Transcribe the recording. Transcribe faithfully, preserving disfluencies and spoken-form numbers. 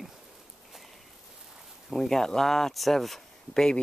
We got lots of baby.